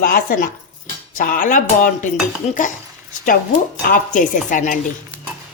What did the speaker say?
వాసన చాలా బాగుంటుంది. ఇంకా స్టవ్ ఆఫ్ చేసేసానండి.